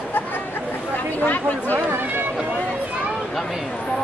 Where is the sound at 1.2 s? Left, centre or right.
Left.